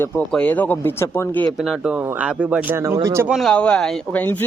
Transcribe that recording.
చెప్పు, ఒక ఏదో ఒక బిచ్చపోన్కి చెప్పినట్టు హ్యాపీ బర్త్డే అన్న కూడా. నువ్వు పిచ్చపోను కావు, ఒక.